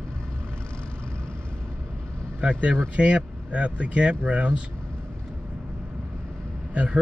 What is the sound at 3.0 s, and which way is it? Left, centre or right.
Speech, right.